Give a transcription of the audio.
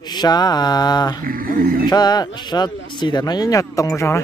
Sa sa sa xì để nó nhặt tông rồi.